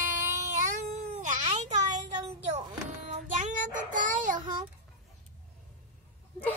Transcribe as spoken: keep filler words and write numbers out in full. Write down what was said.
Gãi coi con chuột màu trắng nó có tới được không?